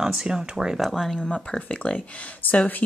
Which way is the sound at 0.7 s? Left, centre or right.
Centre.